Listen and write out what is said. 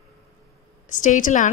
സ്റ്റേറ്റിലാണ്.